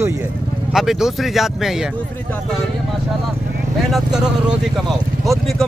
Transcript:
हुई है। अभी दूसरी जात में ही है। दूसरी जात आ रही है माशाल्लाह। मेहनत करो और रोजी कमाओ, खुद भी।